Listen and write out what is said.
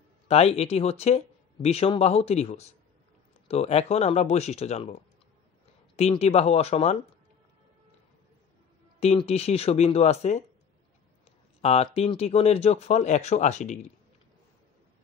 তাই এটি হচ্ছে বিষমবাহু ত্রিভুজ। তো এখন আমরা বৈশিষ্ট্য জানব। তিনটি বাহু অসমান, তিনটি শীর্ষবিন্দু আছে, আর তিনটি কোণের যোগফল 180 ডিগ্রি।